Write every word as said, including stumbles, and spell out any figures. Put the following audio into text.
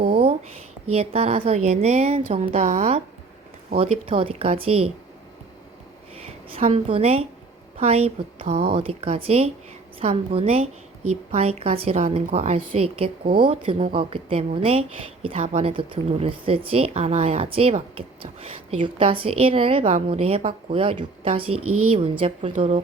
이에 따라서 얘는 정답 어디부터 어디까지? 삼분의 파이부터 어디까지? 삼분의 이 파이까지라는 거 알 수 있겠고, 등호가 없기 때문에 이 답안에도 등호를 쓰지 않아야지 맞겠죠. 육 다시 일을 마무리 해봤고요. 육 다시 이 문제 풀도록.